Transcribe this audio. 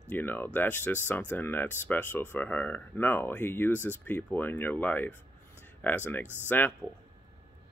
You know, that's just something that's special for her. No, he uses people in your life as an example.